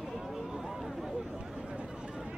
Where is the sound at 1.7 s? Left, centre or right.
Right.